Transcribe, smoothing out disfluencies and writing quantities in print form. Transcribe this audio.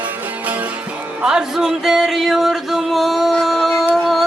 Arzum der yurdumu.